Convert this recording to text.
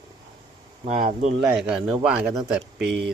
มารุ่นแรกเนื้อว่านกันตั้งแต่ปี